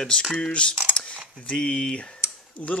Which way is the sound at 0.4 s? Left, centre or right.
Left.